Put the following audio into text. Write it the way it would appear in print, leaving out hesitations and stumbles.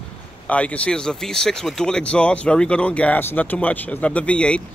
You can see it's a V6 with dual exhaust, very good on gas, not too much. It's not the V8.